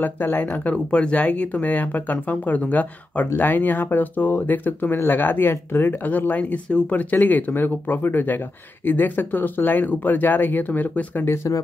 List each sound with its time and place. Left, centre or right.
0.0 s speech: left
11.2 s speech: left